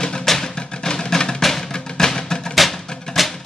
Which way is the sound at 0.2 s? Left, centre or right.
Centre.